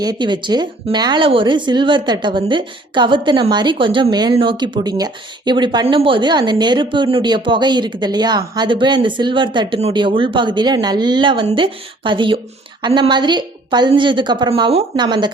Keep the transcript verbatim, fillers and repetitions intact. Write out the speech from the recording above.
ஏற்றி வச்சு மேலே ஒரு சில்வர் தட்டை வந்து கவுத்துன மாதிரி கொஞ்சம் மேல் நோக்கி பிடிங்க. இப்படி பண்ணும்போது அந்த நெருப்பினுடைய புகை இருக்குது இல்லையா, அது போய் அந்த சில்வர் தட்டினுடைய உள்பகுதியில் நல்லா வந்து பதியும். அந்த மாதிரி பதிஞ்சதுக்கு அப்புறமாவும் நம்ம அந்த.